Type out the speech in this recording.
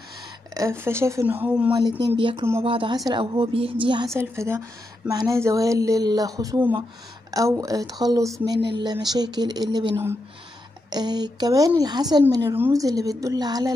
فشاف ان هما الاتنين بياكلوا مع بعض عسل أو هو بيهدي عسل، فده معناه زوال للخصومة أو تخلص من المشاكل اللي بينهم. كمان العسل من الرموز اللي بتدل على.